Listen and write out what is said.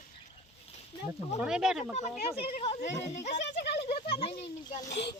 ઘણા બેઠા મગ.